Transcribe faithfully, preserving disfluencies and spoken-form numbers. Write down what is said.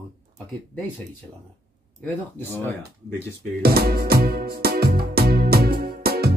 Pak je deze ietsje langer. Je weet toch? Dus, oh ja, een beetje spelen.